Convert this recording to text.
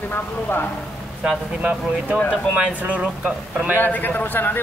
50, Pak. 150 itu untuk pemain seluruh permainan. Ya, tiket terusan nanti.